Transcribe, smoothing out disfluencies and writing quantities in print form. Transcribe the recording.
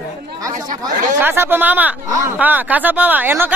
కాసప్ప మామ. కాసప్ప మామ ఎన్నో.